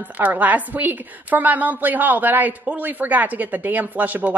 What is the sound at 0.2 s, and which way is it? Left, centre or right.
A woman's voice, right.